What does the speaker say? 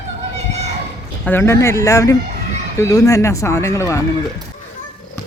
അതുകൊണ്ട് തന്നെ എല്ലാവരും ലുലുന്ന് തന്നെ സാധനങ്ങൾ വാങ്ങുന്നത്.